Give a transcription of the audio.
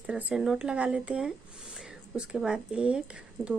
तरह से नोट लगा लेते हैं। उसके बाद 1 2।